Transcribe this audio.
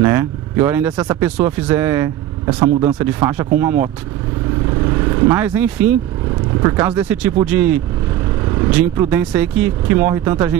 Né? Pior ainda se essa pessoa fizer essa mudança de faixa com uma moto. Mas enfim, por causa desse tipo de imprudência aí que morre tanta gente.